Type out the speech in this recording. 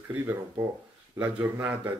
Descrivere un po' la giornata.